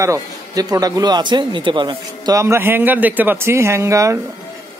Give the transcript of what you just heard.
যে প্রোডাক্টগুলো আছে নিতে পারবেন। তো আমরা হ্যাঙ্গার দেখতে পাচ্ছি, হ্যাঙ্গার।